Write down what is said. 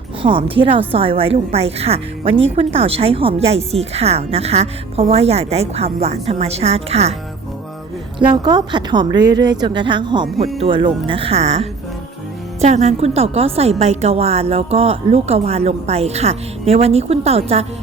หอมที่เราซอยไว้ลงไปค่ะ วันนี้คุณเต่าใช้หอมใหญ่สีขาวนะคะ เพราะว่าอยากได้ความหวานธรรมชาติค่ะ เราก็ผัดหอมเรื่อยๆ จนกระทั่งหอมหดตัวลงนะคะ จากนั้นคุณเต่าก็ใส่ใบกะวานแล้วก็ลูกกะวานลงไปค่ะ ในวันนี้คุณเต่าจะ